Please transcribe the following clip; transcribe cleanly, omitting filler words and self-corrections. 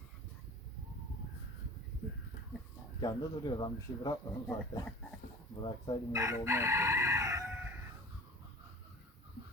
Dükkanda duruyor. Ben bir şey bırakmadım zaten. Bıraksaydım öyle olmazdı.